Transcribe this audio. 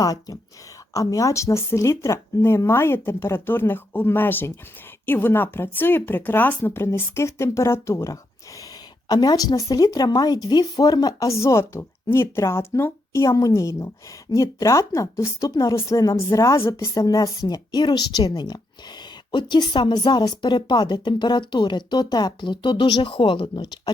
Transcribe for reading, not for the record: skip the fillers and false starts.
Аміачна селітра не має температурних обмежень, і вона працює прекрасно при низьких температурах. Аміачна селітра має дві форми азоту – нітратну і амонійну. Нітратна доступна рослинам зразу після внесення і розчинення. От ті саме зараз перепади температури то тепло, то дуже холодно, а